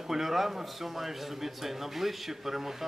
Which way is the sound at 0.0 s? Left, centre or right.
Centre.